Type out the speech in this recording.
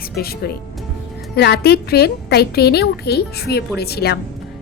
Express করে। রাতের train, তাই ট্রেনে উঠেই শুয়ে পড়েছিলাম।